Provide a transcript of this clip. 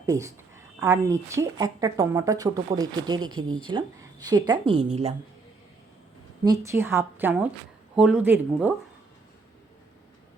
Paste. আর নিচ্ছি একটা tomato ছোটো করে কেটে রেখে দিয়েছিলাম, সেটা নিয়ে নিলাম। নিচ্ছি হাফ চামচ হলুদের গুঁড়ো।